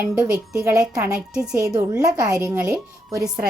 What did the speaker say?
രണ്ട് വ്യക്തികളെ കണക്റ്റ് ചെയ്തുള്ള കാര്യങ്ങളിൽ ഒരു